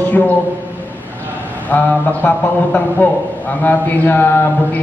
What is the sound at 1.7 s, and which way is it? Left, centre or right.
A man's voice, left.